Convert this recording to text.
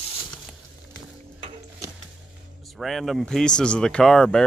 Just random pieces of the car